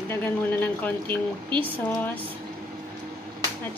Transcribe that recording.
Dagdagan muna ng konting fish sauce. At